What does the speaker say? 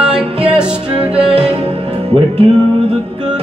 Like yesterday, where do the good